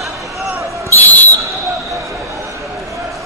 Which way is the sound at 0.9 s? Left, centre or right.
Left.